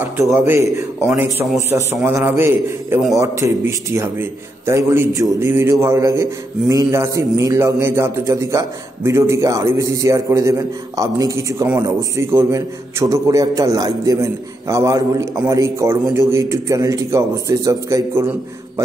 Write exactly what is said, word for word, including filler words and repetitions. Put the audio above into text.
সার্থক হবে, অনেক সমস্যার সমাধান হবে এবং অর্থের বৃষ্টি হবে। তাই বলি, যদি ভিডিও ভালো লাগে, মীন রাশি মীন লগ্নে জাতক জাতিকা ভিডিওটিকে আরও বেশি শেয়ার করে দেবেন। আপনি কিছু কমেন্ট অবশ্যই করবেন, ছোট করে একটা লাইক দেবেন। আবার বলি, আমার এই কর্মযোগ ইউটিউব চ্যানেলটিকে অবশ্যই সাবস্ক্রাইব করুন।